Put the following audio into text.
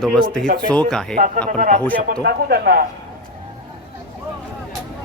बंदोबस्तही चोख आहे, आपण पाहू शकतो.